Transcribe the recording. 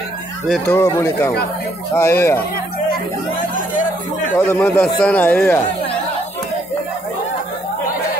E tu, bonitão? Aí, ó. Todo mundo dançando aí, ó.